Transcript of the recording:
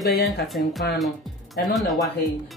Bɛyɛ nkatenkwan no, ɛno na ɛwɔ ha yi.